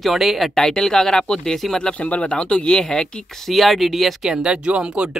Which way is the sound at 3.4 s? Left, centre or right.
Centre.